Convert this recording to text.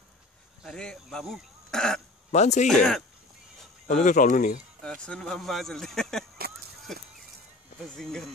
अरे बाबू। मान सही है, हमें कोई प्रॉब्लम नहीं है। सुन मामा चलते।